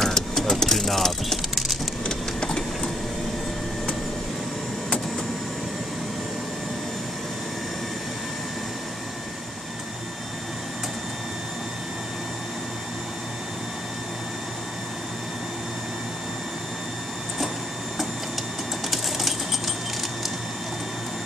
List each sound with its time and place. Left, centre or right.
0.0 s vehicle: centre
2.0 s printer: centre
18.9 s a sound: centre